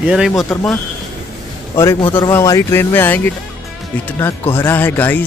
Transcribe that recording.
ये रही मोहतरमा और एक मोहतरमा हमारी ट्रेन में आएंगी। इतना कोहरा है गाइस।